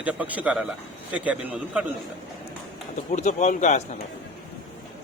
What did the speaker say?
माझ्या पक्षकाराला त्या कॅबिनमधून काढून दिलं. आता पुढचं पाऊल काय असणार आपलं?